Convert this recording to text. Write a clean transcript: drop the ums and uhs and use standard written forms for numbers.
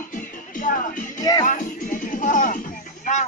3, 4, 5, 6.